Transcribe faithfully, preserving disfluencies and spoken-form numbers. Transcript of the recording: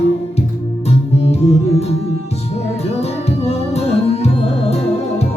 누구를 찾아왔나.